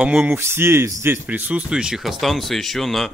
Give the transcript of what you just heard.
По-моему, все из здесь присутствующих останутся еще на